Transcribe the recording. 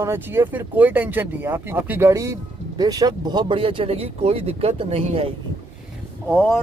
होना चाहिए, फिर कोई टेंशन नहीं है, आपकी गाड़ी बेशक बहुत बढ़िया चलेगी, कोई दिक्कत नहीं आएगी। और।